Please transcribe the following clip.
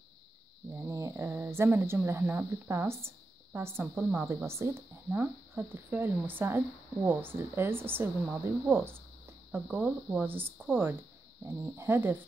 يعني زمن الجملة هنا بال past، past simple، ماضي بسيط. هنا أخذت الفعل المساعد was، ال is يصير بالماضي was. A goal was scored، يعني هدف.